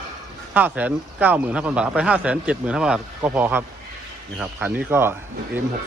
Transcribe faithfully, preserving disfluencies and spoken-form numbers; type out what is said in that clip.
ห้าแสนเก้าหมื่นห้าพันบาท เอาไปห้าแสนเจ็ดหมื่นห้าพันบาทก็พอครับ นี่ครับคันนี้ก็ เอ็ม หก